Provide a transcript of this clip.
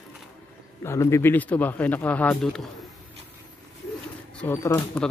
Lalong bibilis to ba? Kaya nakahado to. So tara, punta.